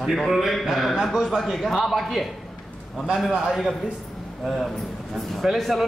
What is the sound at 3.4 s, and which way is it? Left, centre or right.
A man's voice, centre.